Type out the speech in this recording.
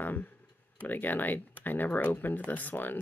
But again, I never opened this one.